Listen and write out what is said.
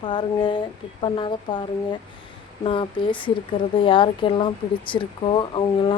பாருங்கள், ஸ்கிப் பண்ணாத பாருங்கள். நான் பேசியிருக்கிறது யாருக்கெல்லாம் பிடிச்சிருக்கோ அவங்கெல்லாம்.